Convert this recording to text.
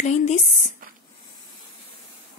Explain this.